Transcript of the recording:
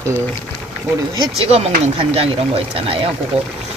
우리 회 찍어 먹는 간장 이런 거 있잖아요. 그거.